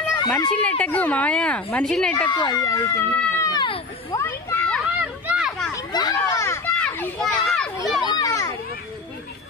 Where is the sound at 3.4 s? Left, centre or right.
Centre.